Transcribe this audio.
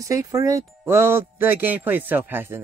For it? Well, the gameplay itself hasn't.